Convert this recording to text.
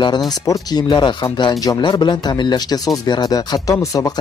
Sport kiyimlari hamda anjomlar bilan ta'minlashga so'z beradi. Hatto musobaqa.